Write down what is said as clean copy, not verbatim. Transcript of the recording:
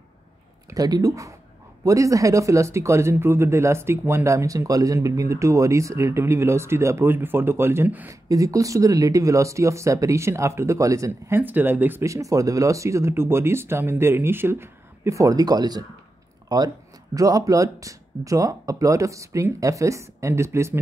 32. What is the head of elastic collision? Prove that the elastic one-dimension collision between the two bodies relatively velocity the approach before the collision is equals to the relative velocity of separation after the collision. Hence, derive the expression for the velocities of the two bodies term in their initial before the collision. Or draw a plot of spring Fs and displacement.